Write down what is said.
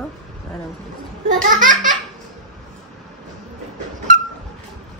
ଆରାମ।